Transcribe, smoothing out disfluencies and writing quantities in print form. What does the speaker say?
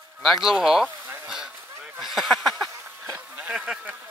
Na jak dlouho? Ne.